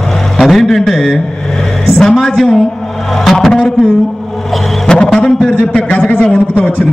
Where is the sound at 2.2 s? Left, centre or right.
Centre.